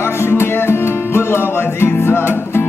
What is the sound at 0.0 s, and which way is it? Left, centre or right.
Music, left.